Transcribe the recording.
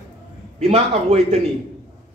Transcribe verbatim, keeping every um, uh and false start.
Bi maa aghwaytani.